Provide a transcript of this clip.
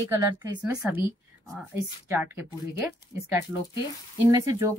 Colour थे इसमें सभी इस चार्ट के पूरे के, इस कैटलॉग के। इनमें से जो।